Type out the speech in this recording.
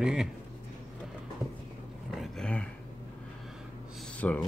Right there. So.